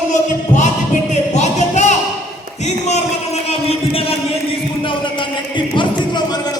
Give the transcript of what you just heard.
పాతి పెట్టే బాధ్యత తీన్మార్ మల్లన్నగా మీ బిడ్డగా నేను తీసుకుంటా ఉన్న దాన్ని ఎట్టి పరిస్థితుల్లో మనుగడ.